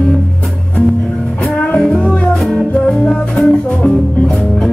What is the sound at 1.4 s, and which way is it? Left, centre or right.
Music, left.